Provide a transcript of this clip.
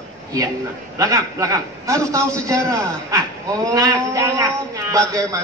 Iya. Nah, belakang, belakang. Harus tahu sejarah. Ah, nah, sejarah. Bagaimana?